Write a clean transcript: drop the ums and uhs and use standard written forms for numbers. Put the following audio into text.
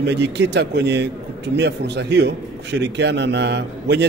Tumejikita kwenye kutumia fursa hiyo kushirikiana na wenye